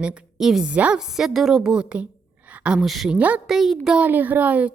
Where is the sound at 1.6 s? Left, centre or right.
Centre.